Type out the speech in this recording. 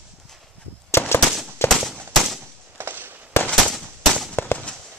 (no speech)